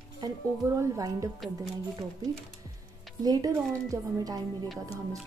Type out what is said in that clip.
And overall wind up कर देना ये topic. Later on जब हमें टाइम मिलेगा तो हम इसको।